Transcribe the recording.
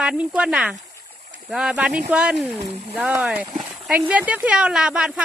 Bàn Minh Quân à? Rồi, bạn Minh Quân. Rồi, thành viên tiếp theo là bạn Phạm.